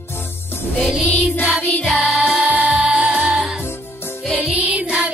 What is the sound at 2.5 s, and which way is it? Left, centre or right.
Music, right.